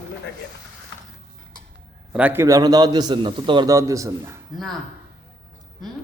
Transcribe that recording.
রাকিব, আপনি দাওয়াত দিয়েছেন না তো? তোমার দাওয়াত দিয়েছেন না? না।